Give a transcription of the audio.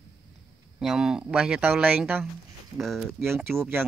ខ្ញុំបេះយកទៅលេងទៅបើយើងជួបយ៉ាង។